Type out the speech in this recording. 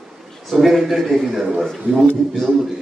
So we are undertaking that work. We will be building.